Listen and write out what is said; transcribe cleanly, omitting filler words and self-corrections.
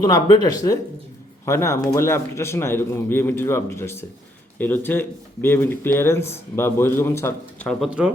নতুন আপডেট আসছে, হয় না মোবাইলে আপডেট আসে না, এরকম বিএমইটিরও আপডেট আসছে। এটা হচ্ছে বিএমইটি ক্লিয়ারেন্স বা বহির্গমন ছাড়পত্র।